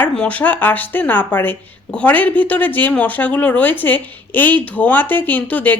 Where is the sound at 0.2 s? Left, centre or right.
Centre.